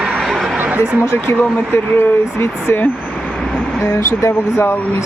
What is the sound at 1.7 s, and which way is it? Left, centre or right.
Speech, left.